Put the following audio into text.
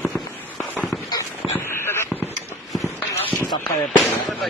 Sappai.